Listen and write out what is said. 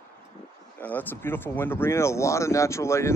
Now that's a beautiful window, bringing in a lot of natural light in.